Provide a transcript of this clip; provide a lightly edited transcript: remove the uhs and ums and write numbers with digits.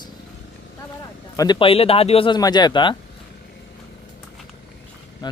पण ते पहिले 10 दिवसच मजा येतात.